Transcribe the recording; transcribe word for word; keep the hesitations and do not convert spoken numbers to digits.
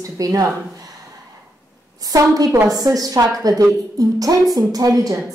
To be known. Some people are so struck by the intense intelligence.